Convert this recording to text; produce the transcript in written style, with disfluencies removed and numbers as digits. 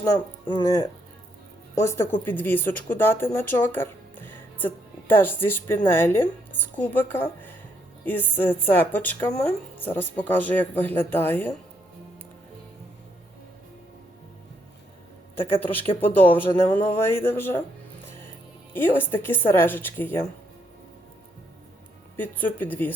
Можна ось таку підвісочку дати на чокер. Це теж зі шпінелі, з кубика, із цепочками. Зараз покажу, як виглядає. Таке трошки подовжене воно вийде вже. І ось такі сережечки є під цю підвіску.